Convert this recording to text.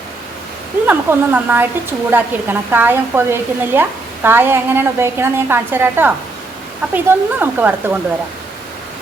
ഇത് നമുക്കൊന്ന് നന്നായിട്ട് ചൂടാക്കിയെടുക്കണം. കായം ഇപ്പോൾ ഉപയോഗിക്കുന്നില്ല. കായം എങ്ങനെയാണ് ഉപയോഗിക്കണമെന്ന് ഞാൻ കാണിച്ചു തരാം കേട്ടോ. അപ്പോൾ ഇതൊന്ന് നമുക്ക് വറുത്ത് കൊണ്ടുവരാം.